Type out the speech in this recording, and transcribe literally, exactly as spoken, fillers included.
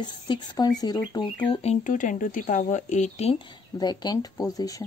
six point zero two two into ten to the power eighteen vacant position.